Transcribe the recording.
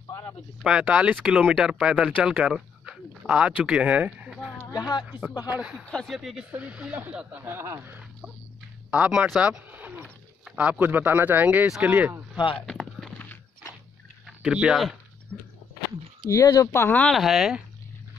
45 kilometre पैदल चलकर आ चुके हैं। यहाँ इस पहाड़ की खासियत है कि शरीर पीला हो जाता है। आप माट साहब, आप कुछ बताना चाहेंगे इसके लिए? हाँ, कृपया। ये जो पहाड़ है।